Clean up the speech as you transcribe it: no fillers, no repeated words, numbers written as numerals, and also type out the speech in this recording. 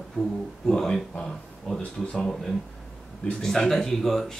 Pull. No, I mean, all the stool somewhat, then this thing. Sometimes he got.